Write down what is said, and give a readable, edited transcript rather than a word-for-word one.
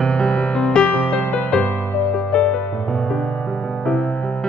(no speech)